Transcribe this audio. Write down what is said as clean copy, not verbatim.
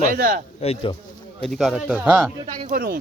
এই তো এদিকে আর একটা। হ্যাঁ। করুন।